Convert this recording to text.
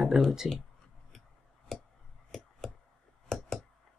Ability.